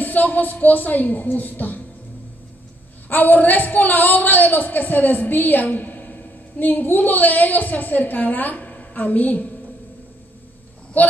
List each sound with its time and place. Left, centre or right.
0.0 s a woman's voice: left
3.1 s a woman's voice: left
10.9 s a woman's voice: left